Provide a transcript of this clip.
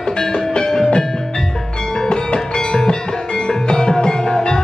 (no speech)